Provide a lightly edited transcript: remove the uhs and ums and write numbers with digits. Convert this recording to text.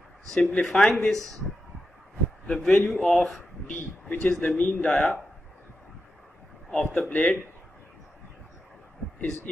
Simplifying this, the value of D, which is the mean dia of the blade, is